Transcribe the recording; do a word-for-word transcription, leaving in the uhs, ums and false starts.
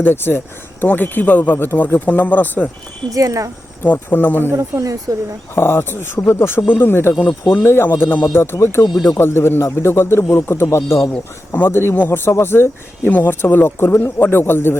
দেখছে, তোমাকে কিভাবে পাবে? তোমার কি ফোন নাম্বার আছে? যে না। তোমার ফোন নাম্বার নেই? কোনো ফোন ইউজ করি না। হ্যাঁ, সুপ্রিয় দর্শক বন্ধু, মেয়েটার কোনো ফোন নেই। আমাদের নাম্বার দেওয়া থাকবে, কেউ ভিডিও কল দেবেন না। ভিডিও কল দিলে ব্লক করতে বাধ্য হবো। আমাদের ইমো হোয়াটসঅ্যাপ আছে, ইমো হোয়াটসঅ্যাপে লক করবেন, অডিও কল দেবেন।